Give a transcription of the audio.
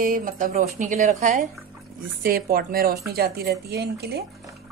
मतलब रोशनी के लिए रखा है, जिससे पॉट में रोशनी जाती रहती है इनके लिए।